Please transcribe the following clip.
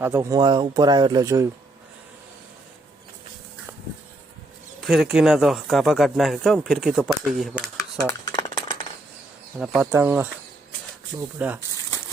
આ તો હું આ ઉપર આવ્યો એટલે જોયું. ફિરકીના તો ગાભા કાઢી નાખે. કેમ ફિરકી તો પતી ગઈ બા સારું. અને પતંગ બહુ બધા.